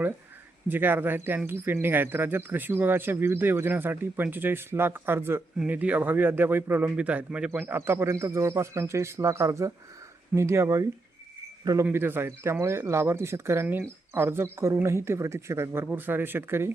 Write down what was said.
जे काही अर्ज आहेत ते आणखी पेंडिंग आहेत. राज्यात कृषी विभागाच्या विविध योजनांसाठी 45 लाख अर्ज निधी अभावी अद्यापही प्रलंबित आहेत. म्हणजे पण आतापर्यंत जवळपास 45 लाख अर्ज निधी अभावी प्रलंबितच आहेत. त्यामुळे लाभार्थी शेतकऱ्यांनी अर्ज करूनही ते प्रतीक्षेत आहेत. भरपूर सारे शेतकरी.